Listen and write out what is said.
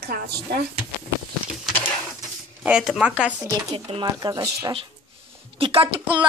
Karşıda. Evet, makası getirdim arkadaşlar. Dikkatli kullan.